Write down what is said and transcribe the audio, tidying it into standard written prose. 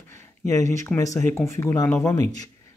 E aí a gente começa a reconfigurar novamente.